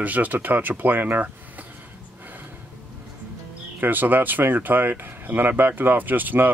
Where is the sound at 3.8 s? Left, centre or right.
Right.